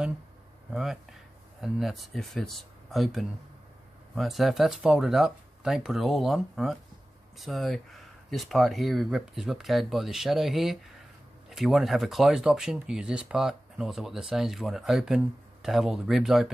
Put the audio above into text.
Right, and that's if it's open. Right, so if that's folded up, don't put it all on, right? So this part here is replicated by the shadow here. If you want to have a closed option, use this part. And also what they're saying is if you want it open, to have all the ribs open.